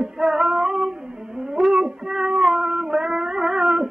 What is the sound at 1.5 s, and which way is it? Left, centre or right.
Cat, centre.